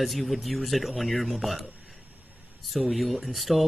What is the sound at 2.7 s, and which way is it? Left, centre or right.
Speech, centre.